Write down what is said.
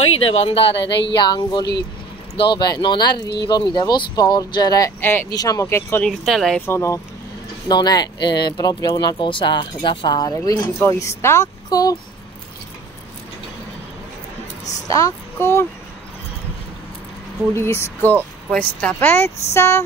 Poi devo andare negli angoli dove non arrivo, mi devo sporgere e diciamo che con il telefono non è proprio una cosa da fare, quindi poi stacco, stacco, pulisco questa pezza.